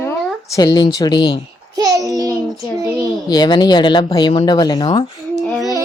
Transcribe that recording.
చెల్లించుడి. చెల్లించుడి. ఎవని ఎడల భయముండవలెనో. ఎవని.